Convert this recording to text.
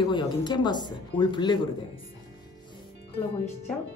그리고 여긴 캔버스 all black으로 되어 있어요. 컬러 보이시죠?